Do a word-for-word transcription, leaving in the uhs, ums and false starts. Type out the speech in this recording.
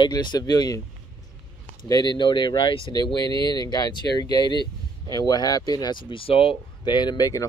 Regular civilian. They didn't know their rights, and they went in and got interrogated. And what happened as a result, they ended up making a